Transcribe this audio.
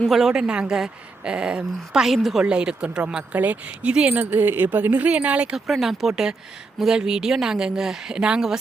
உங்களோட நாங்கள் பகிர்ந்து கொள்ள இருக்கின்றோம் மக்களே. இது எனது இப்போ நிறைய நாளைக்கு அப்புறம் நான் போட்ட முதல் வீடியோ. நாங்கள்.